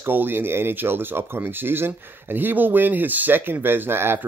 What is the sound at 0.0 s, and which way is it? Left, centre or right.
Speech, right.